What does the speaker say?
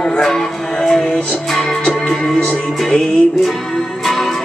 Alright, take it easy, baby.